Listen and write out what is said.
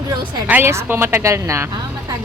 Grocery Ah, yes po, matagal na. Ah, matagal.